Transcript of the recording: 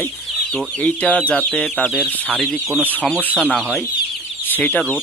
তো এইটা যাতে তাদের শারীরিক কোনো সমস্যা না হয় সেইটা রোধ।